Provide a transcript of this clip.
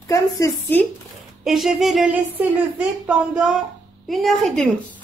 Comme ceci. Et je vais le laisser lever pendant 1h30.